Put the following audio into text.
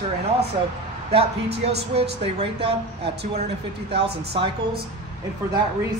And also, that PTO switch, they rate that at 250,000 cycles. And for that reason,